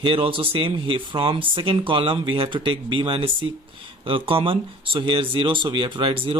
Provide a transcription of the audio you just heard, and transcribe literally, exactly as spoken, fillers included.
Here also same, here from second column we have to take B minus C uh, common, so here zero, so we have to write zero.